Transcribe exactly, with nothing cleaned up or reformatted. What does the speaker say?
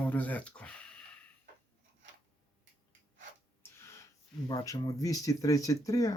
В розетку. Бачимо двісті тридцять три.